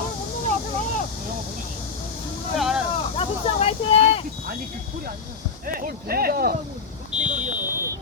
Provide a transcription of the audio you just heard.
자, 국성 화이팅! 아니 그 콜이 아니야. 골 부르다.